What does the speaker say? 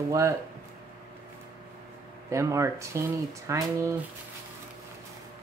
What? Them are teeny tiny.